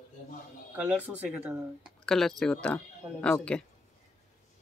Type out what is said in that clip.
Colours ಸಿಗುತ್ತೆ. Colour ಸಿಗುತ್ತಾ? Okay.